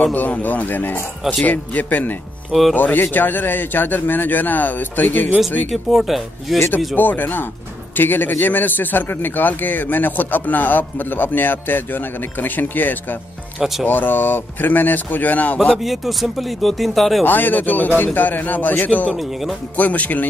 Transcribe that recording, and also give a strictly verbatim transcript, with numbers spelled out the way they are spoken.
दोनों दोनों देने हैं। अच्छा। ठीक है, ये पेन है। और, और ये चार्जर है, ये चार्जर मैंने जो है ना इस तरीके U S B के पोर्ट है, ये तो पोर्ट है ना, ठीक है। लेकिन ये मैंने इससे सर्किट निकाल के मैंने खुद अपना आप मतलब अपने आप से जो है ना कनेक्शन किया है इसका। अच्छा। और फिर मैंने इसको जो है ना मतलब ये तो सिंपली दो तीन तारे होते हैं। हाँ, ये तो, तो तीन तारे है ना, ये तो, तो नहीं है ना, कोई मुश्किल नहीं।